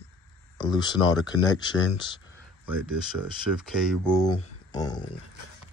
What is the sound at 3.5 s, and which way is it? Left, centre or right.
Speech, centre.